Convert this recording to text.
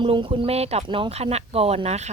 ลุงคุณแม่กับน้องคณกรนะคะ